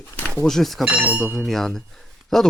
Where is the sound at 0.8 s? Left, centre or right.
Centre.